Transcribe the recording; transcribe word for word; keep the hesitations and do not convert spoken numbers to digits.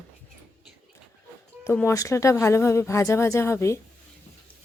তো মশলাটা ভালোভাবে ভাজা ভাজা হবে।